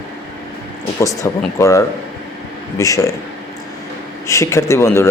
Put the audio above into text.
উপস্থাপন করার বিষয়ে। শিক্ষার্থী বন্ধুরা।